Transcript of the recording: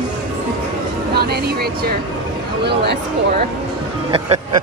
Not any richer, a little less poor.